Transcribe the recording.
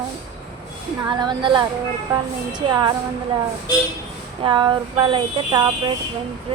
460 రూపాయల నుంచి 650 రూపాయలు అయితే టాప్ రేట్ పోయింది.